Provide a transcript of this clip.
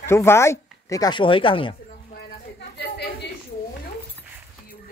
Tu vai? Tem cachorro aí, Carlinha? 16 de julho.